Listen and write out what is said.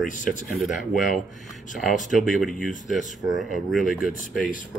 Sits into that well. So I'll still be able to use this for a really good space for